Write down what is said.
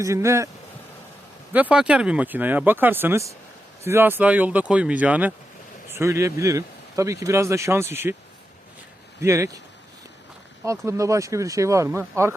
Haricinde vefakar bir makine ya. Bakarsanız sizi asla yolda koymayacağını söyleyebilirim. Tabii ki biraz da şans işi diyerek aklımda başka bir şey var mı?